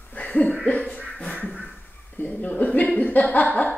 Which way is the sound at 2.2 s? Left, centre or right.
Left.